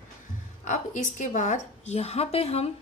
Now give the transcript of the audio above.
अब इसके बाद यहाँ पे हम